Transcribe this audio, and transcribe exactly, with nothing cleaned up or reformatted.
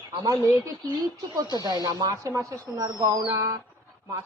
আমার মেয়েকে কিচ্ছু করতে দেয় না, মাসে মাসে সোনার গয়না। মাসে।